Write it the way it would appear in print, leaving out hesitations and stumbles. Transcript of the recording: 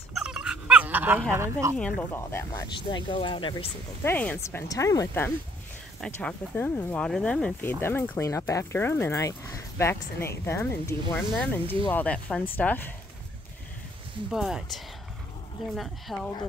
They haven't been handled all that much. I go out every single day and spend time with them. I talk with them and water them and feed them and clean up after them, and I vaccinate them and deworm them and do all that fun stuff. But they're not held.